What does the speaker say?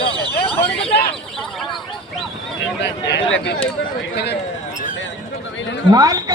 4.